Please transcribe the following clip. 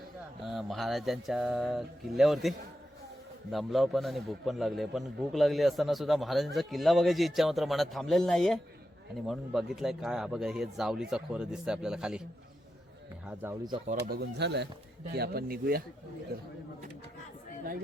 महाराजांच्या किल्ल्यावरती दमलाव पण आणि भूक पण लागली. पण भूक लागली असताना सुद्धा महाराजांचा किल्ला बघायची इच्छा मात्र मनात थांबलेली नाहीये आणि म्हणून बघितलंय काय. हा बघा, हे जावलीचा खोरं दिसतंय आपल्याला खाली. आणि हा जावलीचा खोरा बघून झालाय की आपण निघूया तर.